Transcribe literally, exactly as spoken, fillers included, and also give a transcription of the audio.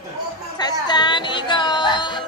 Touchdown, Eagles!